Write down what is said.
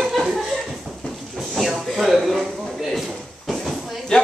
Heel. Put it a little, there you go. Yep.